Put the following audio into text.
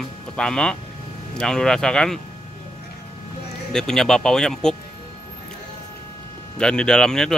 Pertama yang lu rasakan dia punya bapaunya empuk, dan di dalamnya itu